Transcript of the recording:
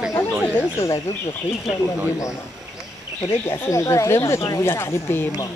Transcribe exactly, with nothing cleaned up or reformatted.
他那个都是那种是黑乎乎的嘛，不得电视里头，不得我们在动物园看的白嘛。